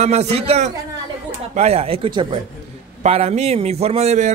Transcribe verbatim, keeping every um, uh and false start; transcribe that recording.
Mamacita, vaya, escuche pues. Para mí, mi forma de ver.